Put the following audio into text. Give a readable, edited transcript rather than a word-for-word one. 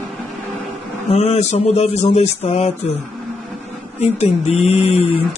Ah, é só mudar a visão da estátua. Entendi.